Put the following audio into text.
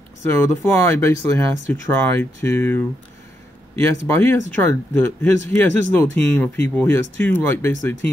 So the Fly basically has to try to, he has to try to, he has his little team of people. He has two, like, basically team.